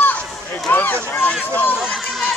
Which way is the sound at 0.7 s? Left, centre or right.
Left.